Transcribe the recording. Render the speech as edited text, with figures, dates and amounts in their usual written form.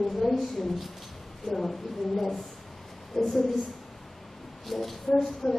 Translation, even less. And so this first